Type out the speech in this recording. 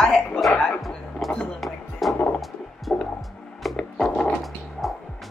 I had a pillow back then.